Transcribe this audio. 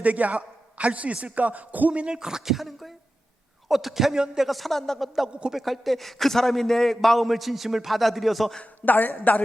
되게 할 수 있을까 고민을 그렇게 하는 거예요. 어떻게 하면 내가 사랑한다고 고백할 때 그 사람이 내 마음을 진심을 받아들여서 나를